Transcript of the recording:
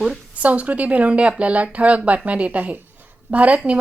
संस्कृती भेलोंडे आपल्याला ठळक बातम्या देत आहे. भारत.